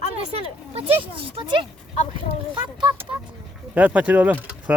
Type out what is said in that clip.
Abi desene. Pati, pati. Abi kral. Pat pat pat. Ver patini oğlum.